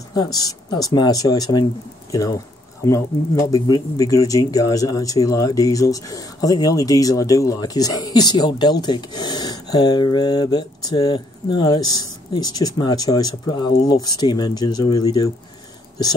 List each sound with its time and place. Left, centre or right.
0.1 s speech: centre